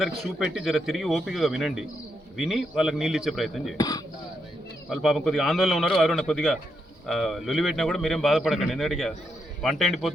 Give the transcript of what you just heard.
అందరికి చూపెట్టి జర తిరిగి ఓపికగా వినండి. విని వాళ్ళకి నీళ్ళు ఇచ్చే ప్రయత్నం చేయండి. వాళ్ళు పాపం కొద్దిగా ఆందోళన ఉన్నారు. ఎవరైనా కొద్దిగా లొలి పెట్టినా కూడా మీరేం బాధపడకండి, ఎందుకంటే ఇక పంట ఎండిపోతుంది.